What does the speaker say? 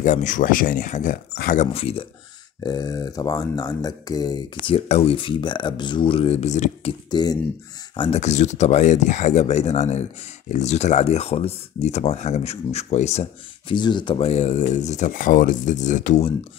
مش وحشة يعني، حاجة مفيدة. طبعا عندك كتير قوي في بقى بذور الكتان. عندك الزيوت الطبيعية دي حاجة بعيدا عن الزيوت العادية خالص، دي طبعا حاجة مش كويسة. في الزيوت الطبيعية، زيت الحار، زيت الزيتون.